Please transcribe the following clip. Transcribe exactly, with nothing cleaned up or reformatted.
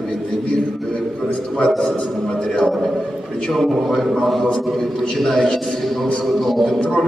Він не міг користуватися цими матеріалами. Причому мав доступ, починаючи з східного контролю.